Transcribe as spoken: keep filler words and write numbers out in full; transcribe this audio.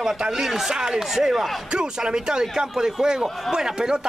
Battaglini, sale el Seba, cruza la mitad del campo de juego, buena pelota.